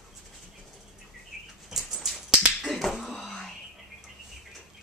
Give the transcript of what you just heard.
Good boy.